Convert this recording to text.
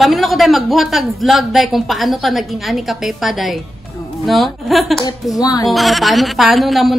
Pamin ako day magbuhat tag vlog day kung paano ka naging ani ka Pepa day. No? Step 1. Oo, paano na mo.